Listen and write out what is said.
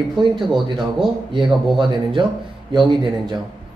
이 포인트가 어디라고? 얘가 뭐가 되는 점? 0이 되는 점.